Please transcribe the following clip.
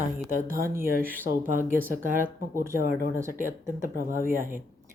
नाही तर धन, यश, सौभाग्य, सकारात्मक ऊर्जा वाढवण्यासाठी अत्यंत प्रभावी आहे.